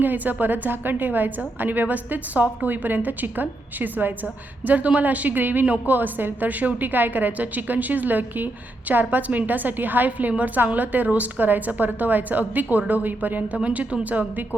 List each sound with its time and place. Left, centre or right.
0.0 s a woman's voice: right
13.6 s a woman's voice: centre